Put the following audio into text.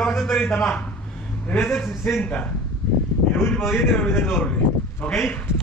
Voy a hacer 30 más. Le voy a hacer 60. Y los últimos 10 te voy a meter doble. ¿Ok?